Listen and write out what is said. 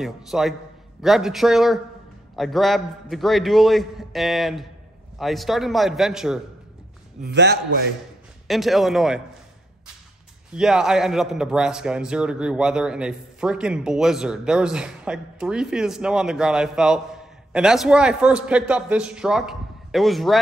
So I grabbed the trailer, I grabbed the gray dually, and I started my adventure that way into Illinois. Yeah, I ended up in Nebraska in 0-degree weather in a freaking blizzard. There was like 3 feet of snow on the ground, I felt. And that's where I first picked up this truck. It was